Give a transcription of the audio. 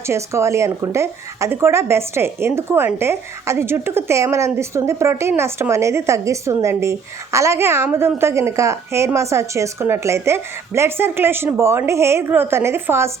చేసుకోవాలి అనుకుంటే అది కూడా బెస్టే. ఎందుకు అంటే అది జుట్టుకు తేమను అందిస్తుంది, ప్రోటీన్ నష్టం అనేది తగ్గిస్తుందండి. అలాగే ఆముదంతో కనుక హెయిర్ మసాజ్ చేసుకున్నట్లయితే బ్లడ్ సర్క్యులేషన్ బాగుండి హెయిర్ గ్రోత్ అనేది ఫాస్ట్.